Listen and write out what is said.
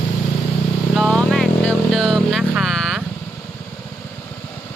ล้อแม็กเดิมๆนะคะ